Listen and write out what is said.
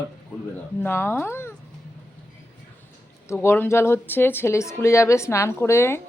খুলবে না। না তো গরম জল হচ্ছে, ছেলে স্কুলে যাবে স্নান করে।